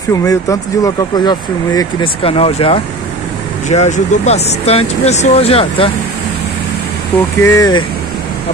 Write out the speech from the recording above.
Filmei o tanto de local que eu já filmei aqui nesse canal já. Já ajudou bastante pessoas já, tá? Porque a